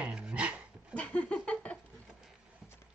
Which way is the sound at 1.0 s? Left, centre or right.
Centre.